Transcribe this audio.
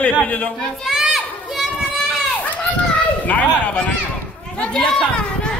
पीछे जाओ। नहीं मरा, नहीं मरा। दिया था।